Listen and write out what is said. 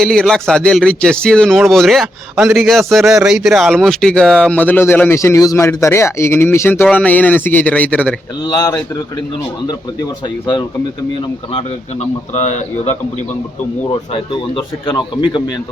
ಎಲ್ಲಿ ಇರ್ಲಾಕ್ ಸಾಧ್ಯ ಇಲ್ರಿ. ಚೆಸ್ಸಿ ಇದು ನೋಡ್ಬೋದ್ರಿ. ಅಂದ್ರೆ ಈಗ ಸರ್, ರೈತರ ಆಲ್ಮೋಸ್ಟ್ ಈಗ ಮೊದಲದು ಎಲ್ಲ ಮಿಷಿನ್ ಯೂಸ್ ಮಾಡಿರ್ತಾರೆ. ಈಗ ನಿಮ್ಮ ಮಿಷಿನ್ ತೊಗೊಳೋಣ ಏನು ಅನಿಸಿಕೆ ಐತಿ ರೈತರದ್ರಿ? ಎಲ್ಲಾ ರೈತರ ಕಡೆಯಿಂದನೂ ಅಂದ್ರೆ ಪ್ರತಿ ವರ್ಷ ಈಗ ಸರ್ ಕಮ್ಮಿ ಕಮ್ಮಿ ನಮ್ಮ ಕರ್ನಾಟಕಕ್ಕೆ ನಮ್ಮ ಹತ್ರ ಯೋಧಾ ಕಂಪನಿ ಬಂದ್ಬಿಟ್ಟು 3 ವರ್ಷ ಆಯ್ತು. ಒಂದು ವರ್ಷಕ್ಕೆ ನಾವು ಕಮ್ಮಿ ಕಮ್ಮಿ ಅಂತ.